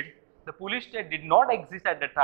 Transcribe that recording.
The police state did not exist at the time.